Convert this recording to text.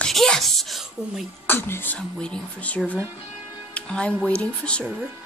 Yes! Oh my goodness, I'm waiting for server. I'm waiting for server.